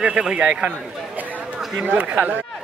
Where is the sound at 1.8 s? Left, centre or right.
Right.